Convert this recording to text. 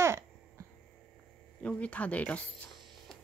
여기 다 내렸어.